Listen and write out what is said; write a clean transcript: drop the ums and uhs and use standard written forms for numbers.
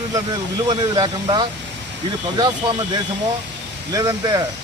విలువ అనేది లేకుండా ఇది ప్రజాస్వామ్య దేశమో లేదంటే.